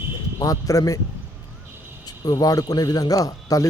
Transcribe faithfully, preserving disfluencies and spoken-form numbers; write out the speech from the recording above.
మాత్రమే వాడుకునే విధంగా తల్లి.